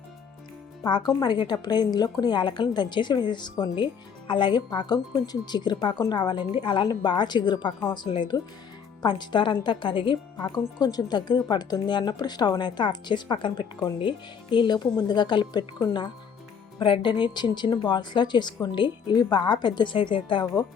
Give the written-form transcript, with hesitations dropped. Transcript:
పాకం మరిగేటప్పుడే ఇందులో కొన్ని యాలకులను దంచేసి వేసేసుకోండి. అలాగే పాకం కొంచెం చిగురు పాకం రావాలండి. అలానే బాగా చిగురు పాకం అవసరం లేదు. పంచదార అంతా కరిగి పాకం కొంచెం దగ్గర పడుతుంది అన్నప్పుడు స్టవ్ని అయితే ఆఫ్ చేసి పక్కన పెట్టుకోండి. ఈలోపు ముందుగా కలిపి పెట్టుకున్న బ్రెడ్ అనేది చిన్న చిన్న బాల్స్లా చేసుకోండి. ఇవి బాగా పెద్ద సైజ్ అయితే అవ్వవు.